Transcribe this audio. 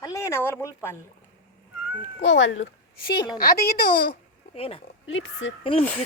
ಅಲ್ಲೇನ ಅವರ ಮುಲ್ಪ ಅಲ್ಲ. ಓ ಅಲ್ಲು ಶಿ, ಅದು ಇದು. ಏನ? ಲಿಪ್ಸ್. ಇಲ್ಲಿ.